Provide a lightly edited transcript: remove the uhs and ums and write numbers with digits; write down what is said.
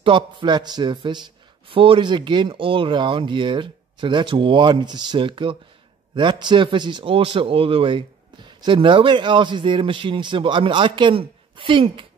Top flat surface. 4 is again all round here. So that's 1, it's a circle. That surface is also all the way. So nowhere else is there a machining symbol. I mean, I can think.